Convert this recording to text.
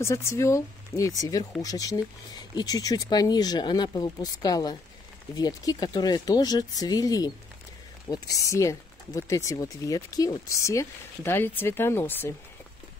Зацвел, видите, верхушечный. И чуть-чуть пониже она повыпускала ветки, которые тоже цвели. Вот все вот эти вот ветки, вот все дали цветоносы.